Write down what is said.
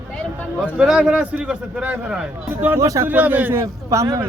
প্রায় প্রায় চুরি করছে, প্রায় প্রায়। পোশাক পরে গেছে পাঞ্জাবি।